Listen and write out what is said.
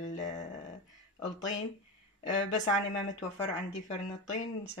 الطين، بس أنا ما متوفر عندي فرن الطين.